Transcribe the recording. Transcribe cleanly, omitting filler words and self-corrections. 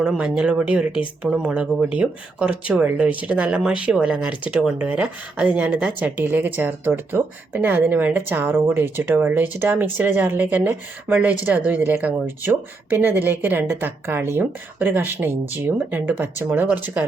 മഞ്ഞൾ പൊടി, 1 ടീസ്പൂൺ മുളക് പൊടിയും കുറച്ച് വെള്ളം ഒഴിച്ചിട്ട് നല്ല മഷി പോലെ അങ്ങ് അരച്ചിട്ട് കൊണ്ടുവരാം. അത് ഞാനിതാ ചട്ടിയിലേക്ക് ചേർത്ത് കൊടുത്തു. പിന്നെ അതിന് വേണ്ട ചാറും കൂടി ഒഴിച്ചിട്ട് വെള്ളം ഒഴിച്ചിട്ട് ആ മിക്സിയുടെ ജാറിലേക്ക് തന്നെ വെള്ളം ഒഴിച്ചിട്ട് അതും ഇതിലേക്ക് അങ്ങ് ഒഴിച്ചു. പിന്നെ അതിലേക്ക് 2 തക്കാളിയും ഒരു കഷ്ണം ഇഞ്ചിയും 2 പച്ചമുളകും കുറച്ച്.